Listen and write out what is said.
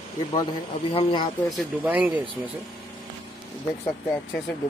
ये बड है। अभी हम यहाँ पे ऐसे डुबाएंगे, इसमें से देख सकते हैं अच्छे से।